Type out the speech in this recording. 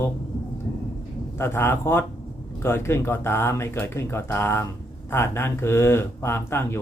ก ตถาคตเกิดขึ้นก็ตามไม่เกิดขึ้นก็ตามธาตุนั้นคือความตั้งอยู่